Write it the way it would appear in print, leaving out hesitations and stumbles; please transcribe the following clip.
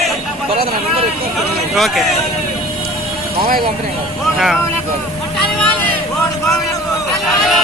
తర్వాత నా నెంబర్ ఎక్కువ. ఓకే. మామయ్య పంపినా. ఆ.